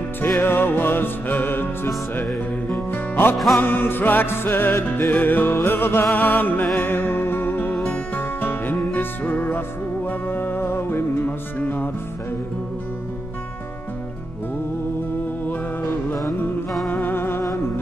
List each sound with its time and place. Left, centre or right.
0.4 s music: left
2.9 s music: left
3.3 s music: centre
3.6 s music: left
15.4 s music: left